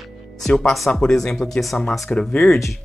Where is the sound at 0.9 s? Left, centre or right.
Centre.